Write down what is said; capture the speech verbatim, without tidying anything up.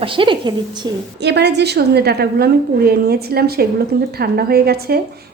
পাশে রেখে দিচ্ছি। এবারে যে সজনে ডাঁটাগুলো আমি পুড়িয়ে নিয়েছিলাম সেগুলো কিন্তু ঠান্ডা হয়ে গেছে।